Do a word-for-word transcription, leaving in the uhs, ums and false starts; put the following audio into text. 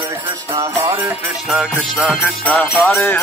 Krishna, Hare Krishna, Krishna Krishna, Hare.